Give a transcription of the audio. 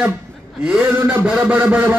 ఏదున్నా బడ బడ బడ.